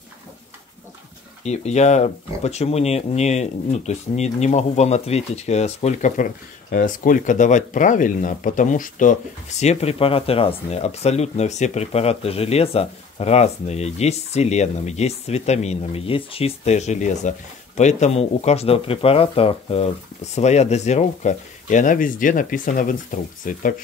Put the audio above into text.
И я почему не могу вам ответить, сколько давать правильно, потому что все препараты разные, абсолютно все препараты железа разные. Есть с селеном, есть с витаминами, есть чистое железо. Поэтому у каждого препарата своя дозировка, и она везде написана в инструкции. Так.